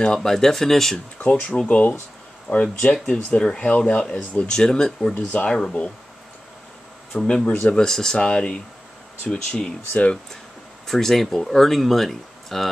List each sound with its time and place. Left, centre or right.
0.0 s speech: centre
1.1 s speech: left
2.5 s speech: centre
7.2 s speech: centre
10.9 s speech: centre